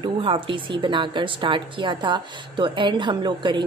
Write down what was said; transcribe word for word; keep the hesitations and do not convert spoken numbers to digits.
To half D C बनाकर start किया था, तो एंड हम लोग करेंगे।